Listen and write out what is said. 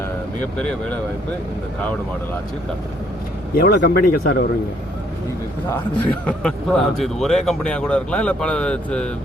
மிகப்பெரிய வேலை வாய்ப்பு இந்த திராவிட மாடல் ஆட்சியில் காத்திருக்கு. எவ்வளோ கம்பெனிகள் சார் வருவீங்க? இது இப்பதான் ஆரம்பிச்சு. இது ஒரே கம்பெனியாக கூட இருக்கலாம், இல்லை பல.